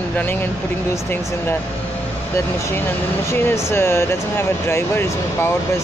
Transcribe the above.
Running and putting those things in that machine, and the machine is doesn't have a driver. It's powered by.